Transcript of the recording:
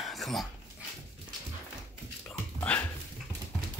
Come on. Come on.